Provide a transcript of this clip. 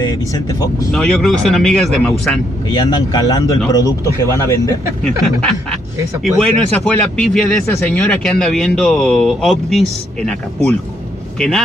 Vicente Fox. No, yo creo que son amigas de Maussan. Que ya andan calando el producto que van a vender. Y bueno, esa fue la pifia de esta señora que anda viendo ovnis en Acapulco. Que nada.